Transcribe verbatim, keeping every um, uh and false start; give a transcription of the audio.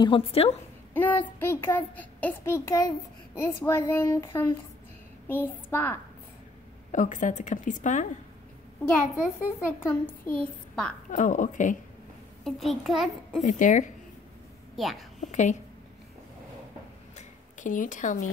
You hold still? No, it's because it's because this wasn't comfy spot. Oh, 'cause that's a comfy spot? Yeah, this is a comfy spot. Oh, okay. It's because it's, Right there? Yeah. Okay. Can you tell me?